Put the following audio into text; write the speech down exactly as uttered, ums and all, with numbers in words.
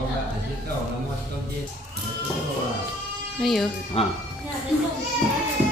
Ayo. À.